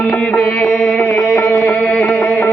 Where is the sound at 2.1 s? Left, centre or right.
Centre.